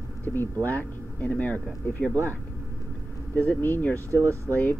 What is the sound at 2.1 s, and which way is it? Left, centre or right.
Speech, right.